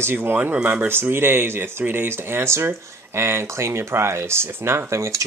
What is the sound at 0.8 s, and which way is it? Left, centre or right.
Speech, right.